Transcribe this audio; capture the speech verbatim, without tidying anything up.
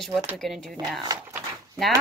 What we're gonna do now. Now.